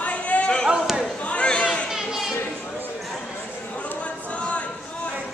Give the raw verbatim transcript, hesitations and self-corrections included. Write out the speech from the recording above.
Two, three.